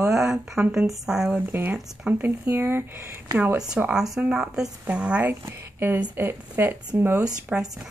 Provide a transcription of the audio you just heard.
Pump and Style Advanced pump in here. Now what's so awesome about this bag is it fits most breast